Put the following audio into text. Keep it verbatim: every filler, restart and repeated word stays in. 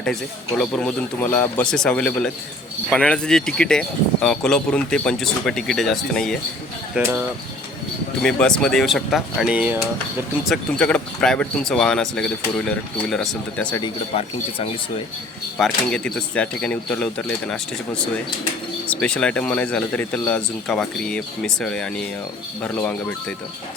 गाठायचे. कोल्हापूरमधून तुम्हाला buses available आहेत. पन्हाळ्याचं जे तिकीट आहे अ, कोल्हापूरहून ते पंचवीस रुपये तिकीट आहे, जास्त नाही आहे. तर अ, तुम्ही बसमध्ये येऊ शकता आणि अ, जर तुमचं तुमच्याकडं प्रायव्हेट तुमचं वाहन असेल, एखादं four wheeler, two wheeler असेल, तर त्यासाठी इकडं पार्किंगची चांगली सोय आहे. पार्किंग आहे तिथंच, त्या ठिकाणी उतरलं उतरलं तर नाश्त्याची पण सोय आहे. स्पेशल आयटम म्हणायचं झालं तर इथलं झुणका भाकरी आहे, मिसळ आहे आणि अ, भरलं वांगं भेटतं इथं.